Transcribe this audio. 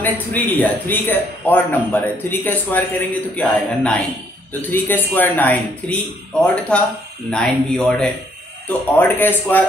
हमने 3 लिया, 3 का ऑड नंबर है, 3 का स्क्वायर करेंगे तो क्या आएगा 9, तो 3 का स्क्वायर 9, 3 ऑड था, 9 भी ऑड है, तो ऑड का स्क्वायर।